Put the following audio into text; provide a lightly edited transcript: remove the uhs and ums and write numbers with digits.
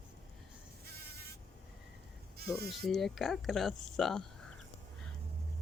Боже, яка краса!